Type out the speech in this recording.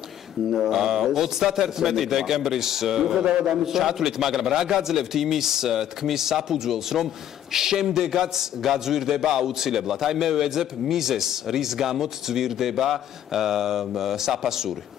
31 დეკემბრის ჩათვლით, მაგრამ რა გაძლევთ იმის თქმის საფუძველს, რომ შემდეგაც გაძვირდება აუცილებლად? აი მე ვეძებ მიზეზს, რის გამოც ძვირდება საფასური.